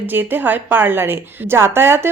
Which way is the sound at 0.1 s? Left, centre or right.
Right.